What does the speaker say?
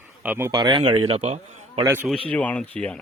അത് നമുക്ക് പറയാൻ കഴിയില്ല. അപ്പോൾ വളരെ സൂക്ഷിച്ച് വേണം ചെയ്യാൻ.